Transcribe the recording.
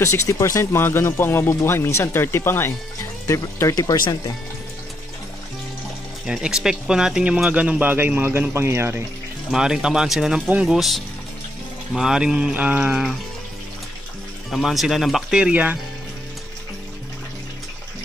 To 60%, mga ganun po ang mabubuhay. Minsan 30 pa nga eh. 30% eh. Yan, expect po natin yung mga ganung bagay, mga ganung pangyayari. Maaaring tamaan sila ng fungus, maaaring tamaan sila ng bakterya.